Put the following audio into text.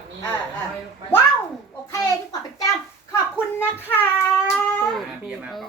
เออเออว้าว โอเคที่ขอเป็นเจ้า ขอบคุณนะคะ เบียร์มา